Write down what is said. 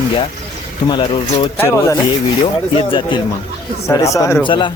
घ्या. तुम्हाला रोज रोजच्या रोज हे व्हिडिओ येत जातील मग. तर आपण चला.